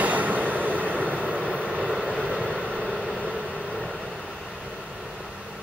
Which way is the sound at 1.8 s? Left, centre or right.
Centre.